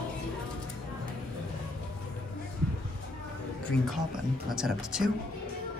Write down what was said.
Green call button. Let's head up to 2.